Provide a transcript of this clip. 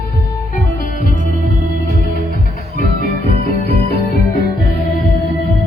(no speech)